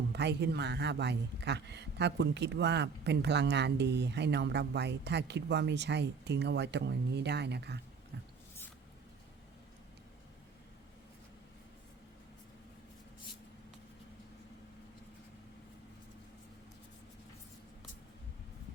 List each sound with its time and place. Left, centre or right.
0.1 s speech: right